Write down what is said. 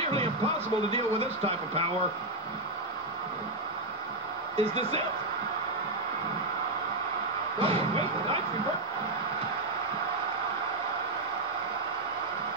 Nearly impossible to deal with this type of power. Is this it? Oh, wait, nice reverse.